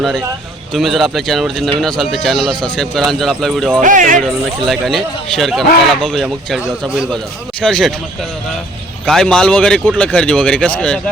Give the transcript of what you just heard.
होणार आहे. तुम्ही जर आपल्या चॅनलवरती नवीन असाल तर चॅनलला सबस्क्राईब करा आणि जर आपला व्हिडिओ आवडला तर व्हिडिओला नक्की लाईक आणि शेअर करा. चला बघूया मग चाळीसगावचा बैल बाजार. नमस्कार शेठ. नमस्कार दादा. काय माल वगैरे कुठलं खरेदी वगैरे कसं काय?